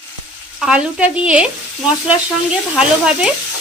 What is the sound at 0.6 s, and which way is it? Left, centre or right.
Speech, centre.